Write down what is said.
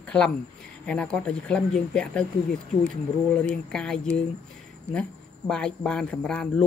ខ្លឹមហើយណាគាត់តែជាខ្លឹមយើងពាក់ទៅគឺវាជួយសម្រួលរាងកាយយើងណាបាយបានសម្រានល។